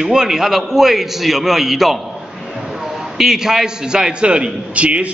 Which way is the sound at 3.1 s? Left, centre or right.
Centre.